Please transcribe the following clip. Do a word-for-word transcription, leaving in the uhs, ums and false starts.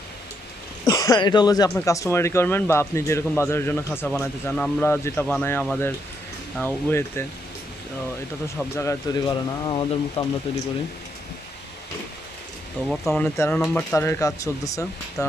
এটা হলো যে আপনার কাস্টমার রিকোয়ারমেন্ট বা আপনি যেরকম বাজারের জন্য খাঁচা বানাতে চান। আমরা যেটা বানাই আমাদের ওয়েতে, তো এটা তো সব জায়গায় তৈরি করে না, আমাদের মতো আমরা তৈরি করি। তো বর্তমানে তেরো নম্বর তারের কাজ চলতেছে। তেরো।